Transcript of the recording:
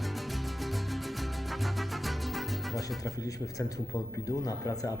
Właśnie trafiliśmy w centrum Polpidu na pracę.